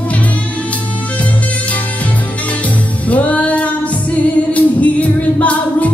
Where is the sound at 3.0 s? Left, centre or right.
Left.